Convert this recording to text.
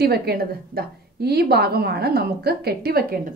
വെക്കേണ്ടത്. ദാ ഈ ഭാഗമാണ് നമുക്ക് കെട്ടിവെക്കേണ്ടത്.